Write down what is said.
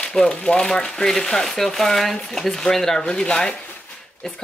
But Walmart Creative Cocktail Finds, this brand that I really like. It's